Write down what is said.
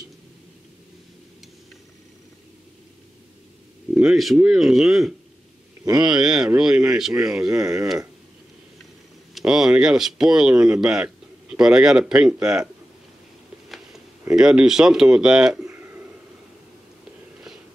Nice wheels, huh? Oh, yeah, really nice wheels, yeah. Oh, and I got a spoiler in the back, but I got to paint that. I got to do something with that.